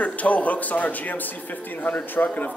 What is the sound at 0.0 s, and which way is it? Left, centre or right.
A man's voice, left.